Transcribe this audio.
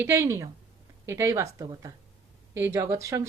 এটাই নিয়ম, এটাই বাস্তবতা। এই জগৎ সংসার।